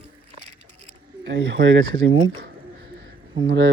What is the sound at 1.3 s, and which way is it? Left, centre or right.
Speech, right.